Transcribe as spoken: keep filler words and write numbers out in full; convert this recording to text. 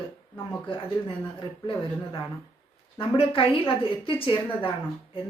നമുക്ക് അതിൽ നിന്ന് റിപ്ലൈ വരുന്നതാണ്, നമ്മുടെ കയ്യിൽ അത് എത്തിച്ചേരുന്നതാണ്.